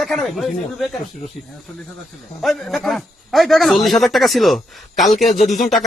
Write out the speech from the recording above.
40,000 টাকা ছিল। কালকে যে দুজন টাকা।